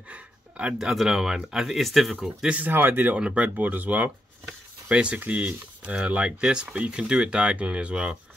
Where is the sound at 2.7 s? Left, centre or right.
Right.